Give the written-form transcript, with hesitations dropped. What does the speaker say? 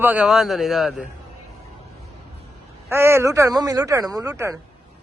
કે વાંધો નહીં, જવા દે. એ લૂંટણ મમ્મી, લૂંટણ, હું લૂંટણ.